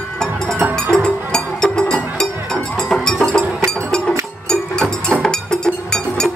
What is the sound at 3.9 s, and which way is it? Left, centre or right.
Music, centre.